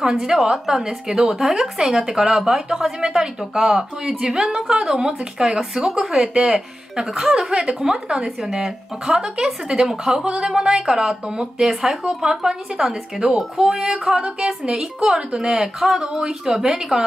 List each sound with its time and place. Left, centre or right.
0.0 s a woman's voice: centre
1.0 s a woman's voice: centre
8.5 s speech: centre
9.0 s a woman's voice: centre